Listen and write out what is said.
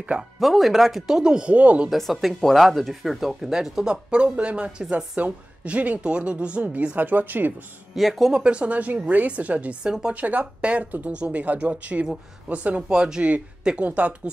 Vamos lembrar que todo o rolo dessa temporada de Fear the Walking Dead, toda a problematização gira em torno dos zumbis radioativos. E é como a personagem Grace já disse, você não pode chegar perto de um zumbi radioativo, você não pode ter contato com